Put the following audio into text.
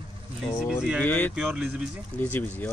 लीजी busy आएगा, ये pure लीजी busy. लीजी busy.